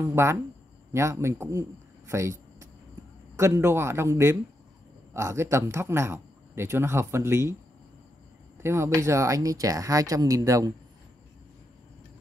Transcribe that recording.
Bán nhá, mình cũng phải cân đo đong đếm ở cái tầm thóc nào để cho nó hợp vật lý. Thế mà bây giờ anh ấy trả 200.000 đồng.